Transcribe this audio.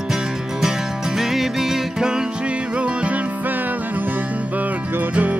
Maybe a country rose and fell in Oldenburg, God.